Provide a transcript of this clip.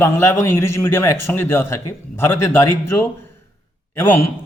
বাংলা এবং ইংরেজি মিডিয়ামে একসঙ্গে দেওয়া থাকে। ভারতের দারিদ্র্য এবং